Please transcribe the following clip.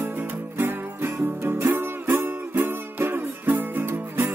(no speech)